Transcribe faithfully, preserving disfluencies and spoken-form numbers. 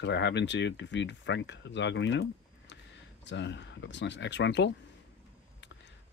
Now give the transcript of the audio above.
Because I have interviewed Frank Zagarino. So I've got this nice X rental.